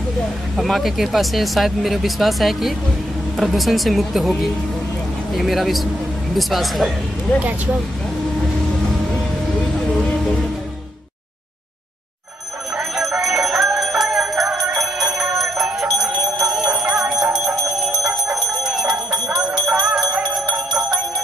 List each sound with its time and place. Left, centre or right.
0.6 s speech: centre
7.4 s speech: right
9.8 s music: centre
12.7 s music: centre
16.2 s bell: centre
16.7 s music: centre
18.0 s bell: centre
20.2 s music: centre